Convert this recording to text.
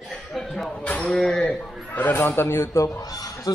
Wih, pada nonton YouTube.